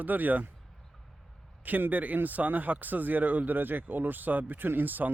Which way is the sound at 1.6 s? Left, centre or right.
Right.